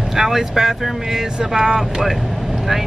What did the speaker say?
Allie's bathroom is about, what,